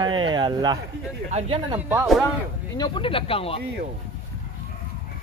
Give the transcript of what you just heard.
Eh, alah. Anjiang nak nampak urang, inyo pun di balakang, wak. Iyo.